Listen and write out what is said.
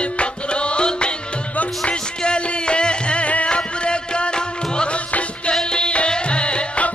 फ़ख्रो बख्शिश के लिए ए अब्र करम, बख्शिश के लिए।